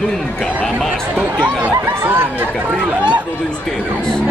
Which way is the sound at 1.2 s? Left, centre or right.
Right.